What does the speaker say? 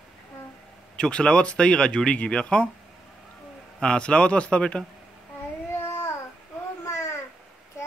چوک سلاوت ستای غا جوړیږي بیا. خو سلاوت وستا بیٹا. اللهم.